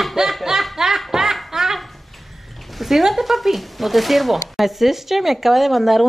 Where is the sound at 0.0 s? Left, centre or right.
Centre.